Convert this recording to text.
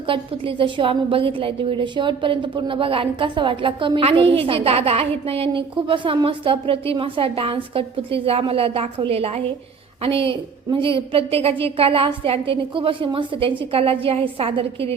कठपुतलीचा show आम्ही बघितलाय, तो व्हिडिओ शेवटपर्यंत पूर्ण बघा आणि कसा वाटला कमेंट. आणि हे जे दादा आहेत ना, यांनी खूप असा मस्त अप्रतिम असा डान्स कठपुतलीचा आम्हाला दाखवलेला आहे. आणि म्हणजे प्रत्येकाची एक कला असते आणि त्यांनी खूप अशी मस्त त्यांची कला जी आहे सादर केली.